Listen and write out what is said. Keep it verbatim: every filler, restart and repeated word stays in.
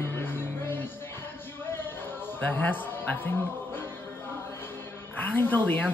That has, I think, I don't even know the answer.